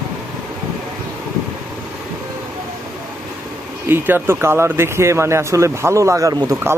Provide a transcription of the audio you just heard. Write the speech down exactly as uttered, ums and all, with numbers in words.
এইটার তো কালার দেখে মানে আসলে ভালো লাগার মতো। কালার।